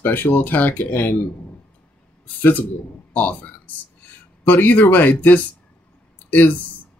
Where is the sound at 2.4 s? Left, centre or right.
Left.